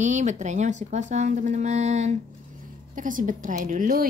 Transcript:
Ini baterainya masih kosong teman-teman. Kita kasih baterai dulu.